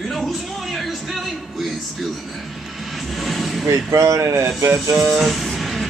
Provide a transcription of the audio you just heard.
You know whose money are you stealing? We ain't stealing that. We burning it, bitches.